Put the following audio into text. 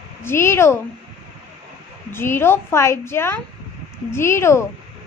0, 0 5 जा 0।